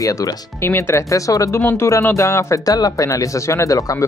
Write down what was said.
Criaturas. Y mientras estés sobre tu montura no te van a afectar las penalizaciones de los cambios.